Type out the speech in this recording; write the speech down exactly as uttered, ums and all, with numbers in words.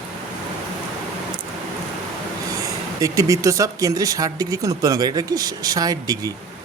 একটি বৃত্তচাপ কেন্দ্রে ষাট ডিগ্রি কোণ উৎপাদন করে, এটা কি ষাট ডিগ্রি।